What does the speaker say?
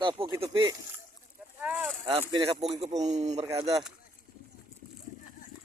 Out po Kitupi. Ang pinakapogi ko pong barkada.